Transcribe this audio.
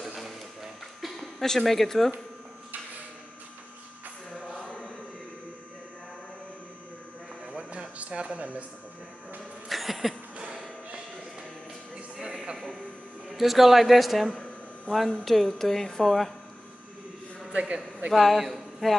I should make it through. What just happened? I missed the whole thing. You still have a couple. Just go like this, Tim. 1, 2, 3, 4. It's like a 5. U. Yeah.